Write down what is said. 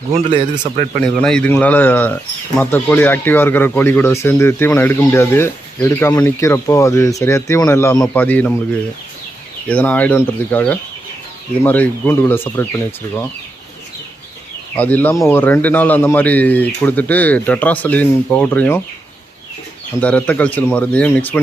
கூண்டில் எதுக்கு செப்பரேட் பண்ணியிருக்கோன்னா, இதுங்களால் மற்ற கோழி ஆக்டிவாக இருக்கிற கோழி கூட சேர்ந்து தீவனம் எடுக்க முடியாது. எடுக்காமல் நிற்கிறப்போ அது சரியாக தீவனம் இல்லாமல் பாதி நம்மளுக்கு எதனா ஆகிடுன்றதுக்காக இது மாதிரி கூண்டுக்குள்ளே செப்பரேட் பண்ணி வச்சுருக்கோம். அது இல்லாமல் ஒரு 2 நாள் அந்த மாதிரி கொடுத்துட்டு டெட்ராசலின் பவுட்ரையும் அந்த இரத்த கழிச்சல் மருந்தையும் மிக்ஸ் பண்ணி.